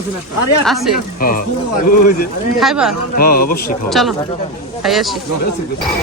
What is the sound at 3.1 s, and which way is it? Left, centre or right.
Speech, left.